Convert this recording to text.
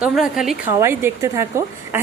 তোমরা খালি খাওয়াই দেখতে থাকো।